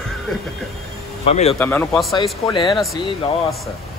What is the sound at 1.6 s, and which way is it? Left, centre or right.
Speech, centre.